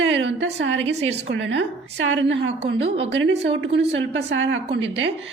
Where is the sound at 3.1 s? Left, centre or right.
Right.